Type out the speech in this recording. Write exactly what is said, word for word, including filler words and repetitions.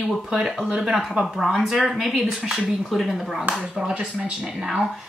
You would put a little bit on top of bronzer. Maybe this one should be included in the bronzers, but I'll just mention it now.